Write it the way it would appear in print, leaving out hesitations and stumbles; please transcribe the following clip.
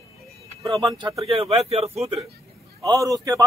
ब्राह्मण, क्षत्रिय, वैश्य और शूद्र, और उसके बाद।